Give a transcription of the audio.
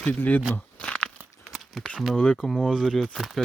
Підлідно. Так що на великому озері цих 5.